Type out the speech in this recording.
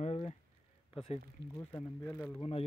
Para si gustan enviarle alguna ayuda.